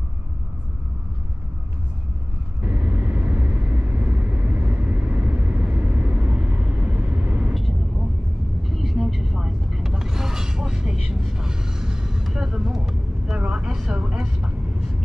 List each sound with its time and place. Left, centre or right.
2.6 s vehicle: centre
7.5 s vehicle: centre